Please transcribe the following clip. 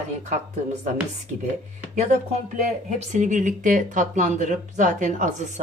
Kalktığımızda mis gibi ya da komple hepsini birlikte tatlandırıp zaten azı.